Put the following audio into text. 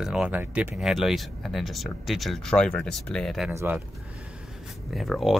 There's an automatic dipping headlight, and then just your digital driver display then as well. You have your